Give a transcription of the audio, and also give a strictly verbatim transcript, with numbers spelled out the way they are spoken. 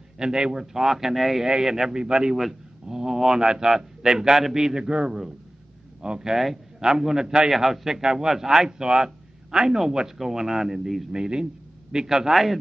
And they were talking A A, and everybody was, oh, and I thought, they've got to be the gurus, okay? I'm gonna tell you how sick I was. I thought, I know what's going on in these meetings, because I had